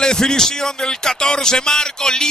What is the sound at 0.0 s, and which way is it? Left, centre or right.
Music, centre.